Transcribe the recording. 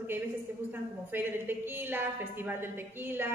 Porque hay veces que buscan como Feria del Tequila, Festival del Tequila.